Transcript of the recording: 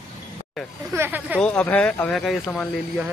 तो अभय का ये सामान ले लिया है।